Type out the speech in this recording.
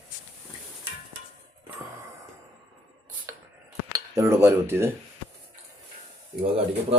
ಎರಡು ಬಾರಿ ಒತ್ತಿದೆ. ಇವಾಗ ಅಡಿಗೆ.